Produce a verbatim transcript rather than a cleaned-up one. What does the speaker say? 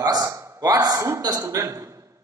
Class, what should the student do?